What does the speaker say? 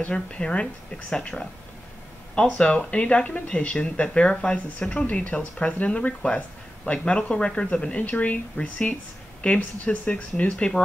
Parent, etc. Also, any documentation that verifies the central details present in the request, like medical records of an injury, receipts, game statistics, newspaper.